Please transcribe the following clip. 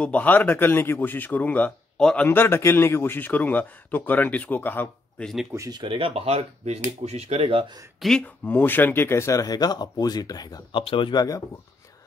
बाहर ढकलने की कोशिश करूंगा और अंदर ढकेलने की कोशिश करूंगा तो करंट इसको कहां भेजने की कोशिश करेगा? बाहर भेजने की कोशिश करेगा कि मोशन के कैसा रहेगा? अपोजिट रहेगा। अब समझ में आ गया आपको?